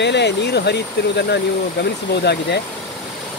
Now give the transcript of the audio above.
ಮೇಲೆ ನೀರು ಹರಿಯುತ್ತಿರುವುದನ್ನು ನೀವು ಗಮನಿಸಬಹುದಾಗಿದೆ.